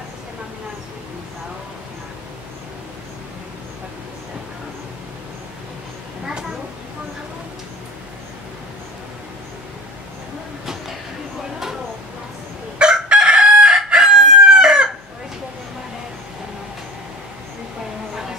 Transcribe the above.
Kasi mami na sweet and sour na pag-isda. Batang, pang ano? Hindi ko alam. Plastic. Rice cooker, mother. Ano?